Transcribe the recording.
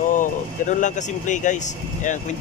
So, ganun lang kasimple guys. Ayan,